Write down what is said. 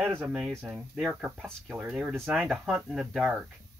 That is amazing. They are crepuscular. They were designed to hunt in the dark.